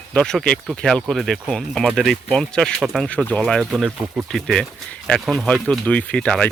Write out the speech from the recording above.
দর্শক একটু খেয়াল করে দেখুন, আমাদের এই 50% জলায়তনের পুকুরটিতে এখন হয়তো 2 ফিট 2.5।